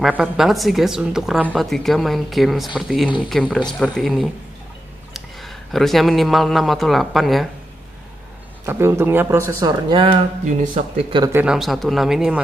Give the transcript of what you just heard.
Mepet banget sih guys untuk RAM 43 main game seperti ini, game berat seperti ini. Harusnya minimal 6 atau 8 ya. Tapi untungnya prosesornya Unisoc Tiger T616 ini